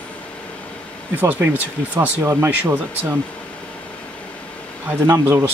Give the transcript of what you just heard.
If I was being particularly fussy, I'd make sure that I had the numbers all the